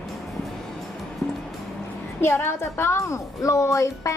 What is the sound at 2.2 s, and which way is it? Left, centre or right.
Speech, left.